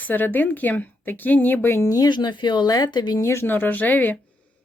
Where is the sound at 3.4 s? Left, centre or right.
Left.